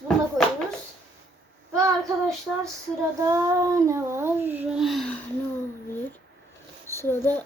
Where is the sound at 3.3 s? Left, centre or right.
Centre.